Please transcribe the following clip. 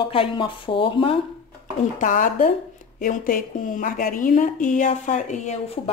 Colocar em uma forma untada. Eu untei com margarina e o fubá.